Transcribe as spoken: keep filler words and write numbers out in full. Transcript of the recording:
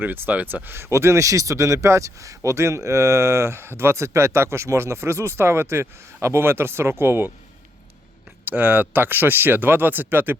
Привід ставиться. один і шість, один і п'ять, один двадцять п'ять також можна фрезу ставити або метр сорокову. Е, так, що ще? два двадцять п'ять.